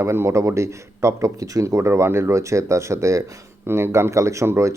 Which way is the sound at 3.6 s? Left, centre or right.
Right.